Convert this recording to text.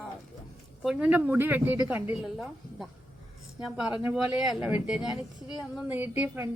പൊന്നിന്റെ മുടി വെട്ടിയിട്ട് കണ്ടില്ലല്ലോ. ഇതാ ഞാൻ പറഞ്ഞ പോലെയല്ല വെട്ടിയത്. ഞാൻ ഇച്ചിരി ഒന്ന് നീട്ടി ഫ്രണ്ട്.